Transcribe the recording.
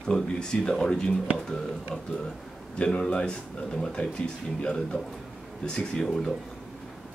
So you see the origin of the generalized dermatitis in the other dog, the 6-year-old dog.